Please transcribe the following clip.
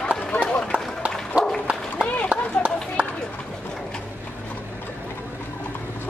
Ne, Končar posredio.